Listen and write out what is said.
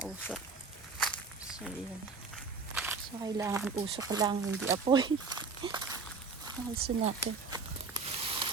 Usok. So, yan. So, kailangan usok lang, hindi apoy. Ayusin natin.